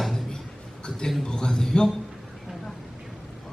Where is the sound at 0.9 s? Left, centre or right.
Left.